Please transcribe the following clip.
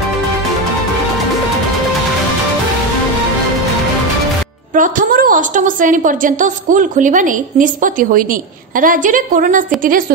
ପ୍ରଥମରୁ ଅଷ୍ଟମ ଶ୍ରେଣୀ ପର୍ଯ୍ୟନ୍ତ ସ୍କୁଲ ଖୋଲିବା ନେଇ ନିଷ୍ପତ୍ତି ହୋଇନି। ରାଜ୍ୟରେ କରୋନା ସ୍ଥିତିରେ।